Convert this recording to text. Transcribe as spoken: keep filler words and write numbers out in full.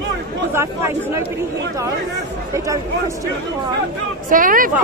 Because I find nobody here does. They don't question the Quran. So I have